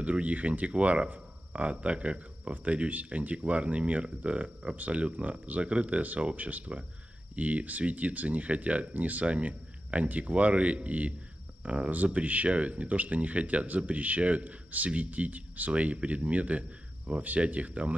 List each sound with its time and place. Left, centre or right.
0.0 s a man's voice: right
15.7 s a man's voice: right